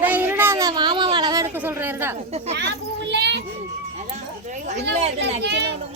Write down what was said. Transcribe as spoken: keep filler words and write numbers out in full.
இருடா, அந்த மாமாவை அழகா எடுக்க சொல்றேன், இருடா. இல்ல, அது நச்சுன்னு.